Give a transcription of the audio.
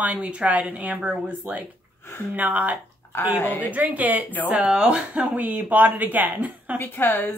Wine we tried, and Amber was like not able to drink it, so we bought it again. Because